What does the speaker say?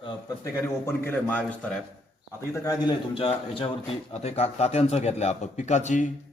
प्रत्येकाने ओपन केलंय महाविस्तार ॲप. आता इथं काय दिलंय तुमच्या याच्यावरती? आता हे तात्यांचं घेतलंय आपण, पिकाची.